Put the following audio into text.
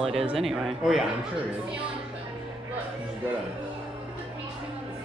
It is anyway. Oh yeah, I'm sure it is. You should go to.